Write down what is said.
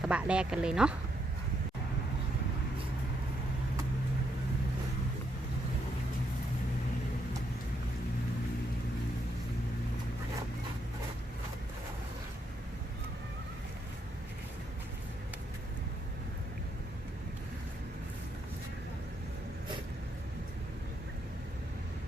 กระบะแรกกันเลยเนาะ